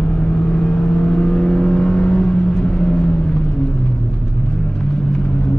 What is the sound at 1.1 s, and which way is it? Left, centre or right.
Vehicle, centre.